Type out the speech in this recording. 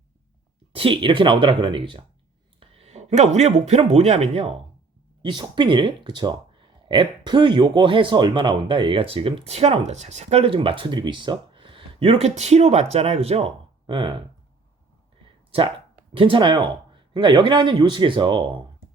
T 이렇게 나오더라 그런 얘기죠. 그러니까 우리의 목표는 뭐냐면요. 이 속비닐, 그쵸? F 요거 해서 얼마 나온다? 얘가 지금 T가 나온다. 자, 색깔도 지금 맞춰드리고 있어. 이렇게 T로 맞잖아요. 그죠? 예. 자, 괜찮아요. 그러니까 여기 나와 있는 요식에서.